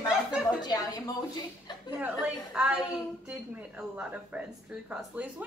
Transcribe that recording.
Mouth emoji, eye emoji. Yeah, like I did meet a lot of friends through Crossleaves.